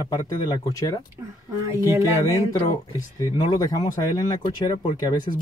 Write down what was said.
La parte de la cochera. Ajá, y Quique adentro, no lo dejamos a él en la cochera porque a veces.